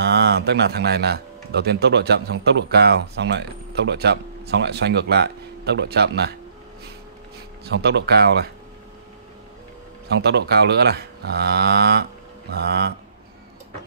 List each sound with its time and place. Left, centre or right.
0.0 s speech: right
7.6 s speech: right
10.1 s speech: right